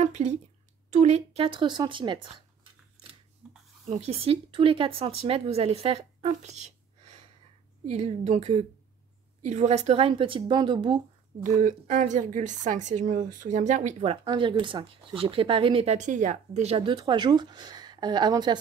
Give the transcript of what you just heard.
Un pli tous les 4 cm. Donc ici, tous les 4 cm, vous allez faire un pli. Il vous restera une petite bande au bout de 1,5, si je me souviens bien. Oui, voilà, 1,5. J'ai préparé mes papiers il y a déjà 2-3 jours avant de faire.